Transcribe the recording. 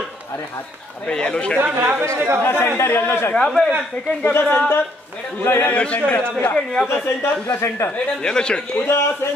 अरे हाथ। अबे येलो शर्ट दिख रही है। Centre yellow shirt. यहाँ पे second camera. Pooja yellow centre. Second यहाँ पे। Centre. Pooja centre. Yellow shirt. Pooja.